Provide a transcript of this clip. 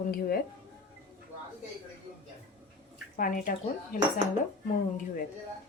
घेऊयात. पाणी टाकून ह्याला चांगलं मळून घेऊयात.